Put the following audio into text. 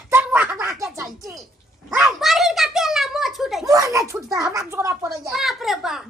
तरुआ हवा के चाही की? बहिन का तेल ला मुंह छूटै। मुंह नहीं छूटता, हमरा जोड़ा पड़ैया। बाप रे बाप।